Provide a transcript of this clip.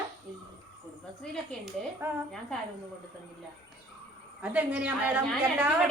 കുടുംബശ്രീയിലൊക്കെ ഉണ്ട്. ഞാൻ കാരൊന്നും കൊണ്ടു തന്നില്ല. അതെങ്ങനെയാ മേഡം? ഞാൻ എല്ലാ